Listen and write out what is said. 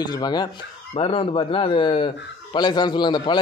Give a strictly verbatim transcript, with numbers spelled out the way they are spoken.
வச்சுருப்பாங்க. மறுநாள் வந்து பார்த்தீங்கன்னா அது பழைய சாதம்னு சொல்லுவாங்க. அந்த பழைய.